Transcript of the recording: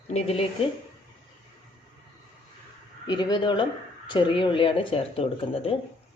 ഇനി ഇതിലേക്ക് 20ഓളം ചെറിയ ഉള്ളിയാണ് ചേർത്ത് കൊടുക്കുന്നത്.